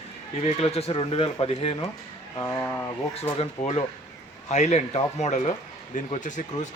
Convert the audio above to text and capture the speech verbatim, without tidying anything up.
ఈ వెహికల్ వచ్చేసి రెండు వేల పదిహేను Volkswagen Polo Highline top model. దీనికి వచ్చేసి క్రూజ్.